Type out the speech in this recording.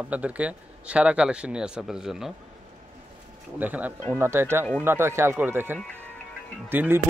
আপনাদেরকে সারা কালেকশন নিয়ে আসছে আপনাদের জন্য। দেখেন ওড়নাটা, এটা ওড়নাটা খেয়াল করে দেখেন, দিল্লি।